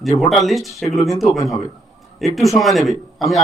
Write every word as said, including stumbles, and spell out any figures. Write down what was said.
যে voter list, সেগুলো কিন্তু ওপেন হবে। একটু সময় নেবে। আমি।